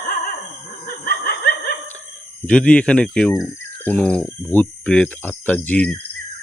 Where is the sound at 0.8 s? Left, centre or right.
Left.